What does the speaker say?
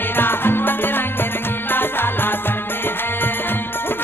मेरा हनुमत रंग रंगीला सालासर में है।